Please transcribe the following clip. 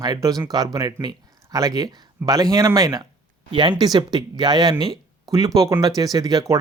Hydrogen కార్బోనేట్ని. అలాగే బలహీనమైన antiseptic, గాయాన్ని కుళ్ళిపోకుండా చేసేదిగా కూడా.